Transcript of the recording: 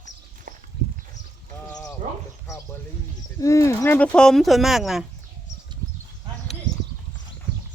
ก็เป็นข้าวเบอร์รี่ เป็น นั่นผสมส่วนมากนะ